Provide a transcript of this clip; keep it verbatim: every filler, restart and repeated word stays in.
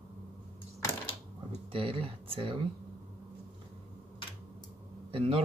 وبالتالي هتساوي ال normal.